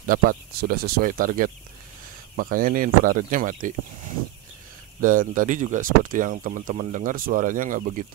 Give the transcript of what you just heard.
Dapat, sudah sesuai target. Makanya ini infrarednya mati. Dan tadi juga seperti yang teman-teman dengar, suaranya nggak begitu.